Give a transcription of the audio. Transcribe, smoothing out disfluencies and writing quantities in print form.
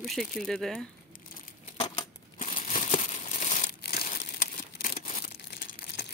Bu şekilde de.